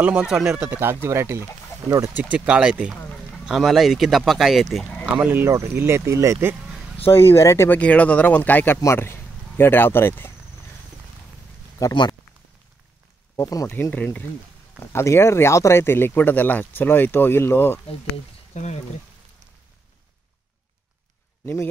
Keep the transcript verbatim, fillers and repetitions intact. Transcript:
ಅಲ್ಲಿ ಒಂದು ಸಣ್ಣ ಇರ್ತೈತೆ ಕಾಗಜಿ ವೆರೈಟಿಲಿ. ಇಲ್ಲಿ ನೋಡ್ರಿ, ಚಿಕ್ಕ ಚಿಕ್ಕ ಕಾಳು ಐತಿ. ಆಮೇಲೆ ಇದಕ್ಕೆ ದಪ್ಪ ಕಾಯಿ ಐತಿ. ಆಮೇಲೆ ಇಲ್ಲಿ ನೋಡ್ರಿ, ಇಲ್ಲಿ ಐತಿ, ಇಲ್ಲಿ ಐತಿ. ಸೊ ಈ ವೆರೈಟಿ ಬಗ್ಗೆ ಹೇಳೋದಾದ್ರೆ ಒಂದು ಕಾಯಿ ಕಟ್ ಮಾಡಿರಿ, ಹೇಳ್ರಿ ಯಾವ ಥರ ಐತಿ. ಕಟ್ ಮಾಡಿರಿ, ಓಪನ್ ಮಾಡಿರಿ, ಹಿಂಡ್ರಿ ಹಿಂಡ್ರಿ. ಅದು ಹೇಳ್ರಿ ಯಾವ ಥರ ಐತಿ ಲಿಕ್ವಿಡ್ ಅದೆಲ್ಲ ಚಲೋ ಐತೋ ಇಲ್ಲೋ? ಐತಿ ಐತಿ, ಚೆನ್ನಾಗೈತ್ರಿ. ನಿಮಗೆ.